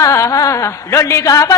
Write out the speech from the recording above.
Lolli gaafa.